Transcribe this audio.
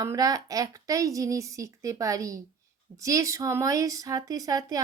আমরা একটাই জিনিস শিখতে পারি যে সময়ের সাথে সাথে।